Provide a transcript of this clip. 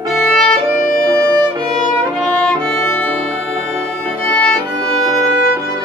(no speech)